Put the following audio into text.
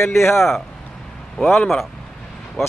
قال لها والمرأة.